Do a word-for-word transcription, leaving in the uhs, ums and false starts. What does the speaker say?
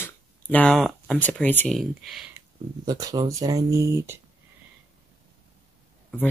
Now I'm separating the clothes that I need.